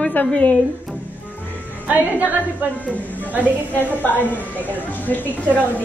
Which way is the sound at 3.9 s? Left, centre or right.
Left.